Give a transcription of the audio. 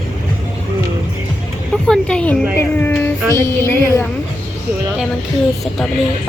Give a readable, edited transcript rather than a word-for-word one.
ทุกคนจะเห็นเป็นสีเหลือง อยู่แล้ว แต่มันคือสตรอเบอรี่